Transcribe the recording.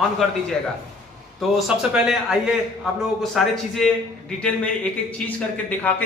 On कर दीजिएगा। तो सबसे पहले आइए आप लोगों को सारे चीजें डिटेल में एक एक चीज करके दिखा के।